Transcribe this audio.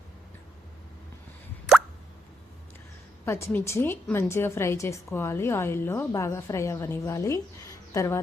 పచ్చిమిర్చి మంచిగా ఫ్రై చేసుకోవాలి. ఆయిల్లో బాగా ఫ్రై అవ్వనివ్వాలి. తర్వాత.